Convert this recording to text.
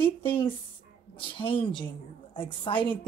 Things changing, exciting.